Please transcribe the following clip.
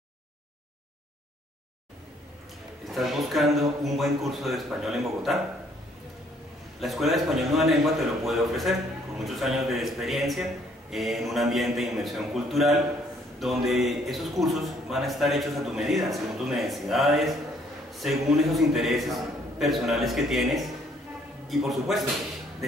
¿Estás buscando un buen curso de español en Bogotá? La Escuela de Español Nueva Lengua te lo puede ofrecer, con muchos años de experiencia en un ambiente de inmersión cultural, donde esos cursos van a estar hechos a tu medida, según tus necesidades, según esos intereses personales que tienes y, por supuesto,